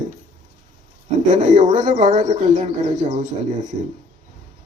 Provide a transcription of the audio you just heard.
आणि त्यांना एवढंच भागाचं कल्याण करायची हौस आली असेल.